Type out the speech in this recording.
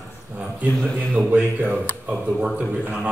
In the wake of the work that we, and I'm not